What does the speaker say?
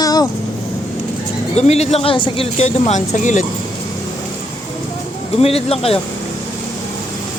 Oh. Gumilid lang kayo, sa gilid kayo dumaan, sa gilid. Gumilid lang kayo.